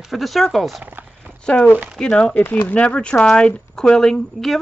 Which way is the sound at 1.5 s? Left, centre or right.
Left.